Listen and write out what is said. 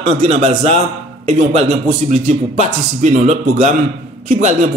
Antre nan bal sa, ebyen ou pral gen posiblite pou patisipe nan lòt pwogram ki pral gen.